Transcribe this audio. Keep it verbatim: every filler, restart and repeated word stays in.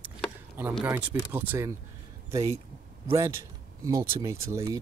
And I'm going to be putting the red multimeter lead.